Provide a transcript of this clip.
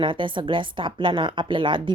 ना त्या सगळ्या स्टाफला ना आपल्याला.